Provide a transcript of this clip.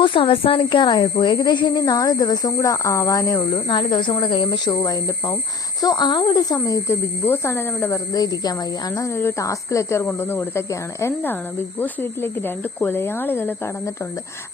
Boss അവസാനിക്കാറായപ്പോൾ ഏകദേശം ഇനി 4 ദിവസം കൂടെ ആവാനേ ഉള്ളൂ. 4 ദിവസം കൂടെ കഴിയുമ്പോൾ show wind up ആവും. സോ ആ ഒരു സമയത്ത് ബിഗ് ബോസ് ആണ് നമ്മുടെ വെറുതെ ഇരിക്കാൻ വയ്യ. അണ്ണനൊരു ടാസ്ക് ലെറ്റർ കൊണ്ടുവന്ന് കൊടുത്തൊക്കെയാണ്. എന്താണ്, ബിഗ് ബോസ് വീട്ടിലേക്ക് 2 കൊലയാളികൾ കടന്നിട്ടുണ്ട്.